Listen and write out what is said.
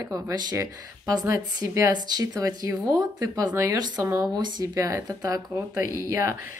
Вообще познать себя, считывать его, ты познаешь самого себя. Это так круто. И я